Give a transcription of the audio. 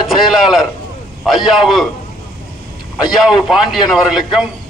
செயலாளர் ஐயாவு பாண்டியன் அவர்களுக்கும்.